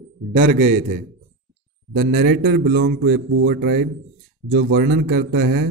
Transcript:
डर गए थे। The narrator belong to a poor tribe, जो वर्णन करता है।